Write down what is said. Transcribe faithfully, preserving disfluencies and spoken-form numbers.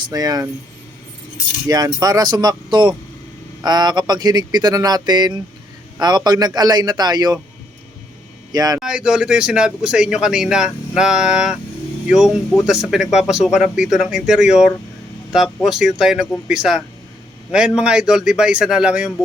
Na yan. Yan, para sumakto. Ah, kapag hinigpitan na natin, ah, kapag nag-align na tayo. Yan. Idol, ito yung sinabi ko sa inyo kanina na yung butas na pinagpapasukan ng pito ng interior, tapos dito tayo nag-umpisa. Ngayon mga idol, di ba isa na lang yung